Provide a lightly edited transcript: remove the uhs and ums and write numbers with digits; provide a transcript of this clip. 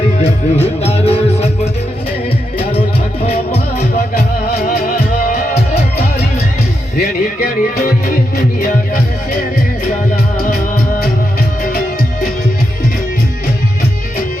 જબુ તારું સપનું છે, તારો લાખોમાં પગાર. તારી રેણી કેણી જોઈ દુનિયા કરશે રે સલામ.